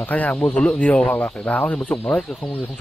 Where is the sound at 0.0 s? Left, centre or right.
Left.